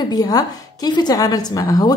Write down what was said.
بها؟ كيف تعاملت معها؟